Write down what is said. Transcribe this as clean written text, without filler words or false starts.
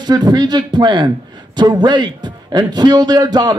Strategic plan to rape and kill their daughter.